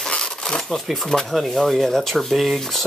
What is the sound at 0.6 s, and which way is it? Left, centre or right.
Speech, centre.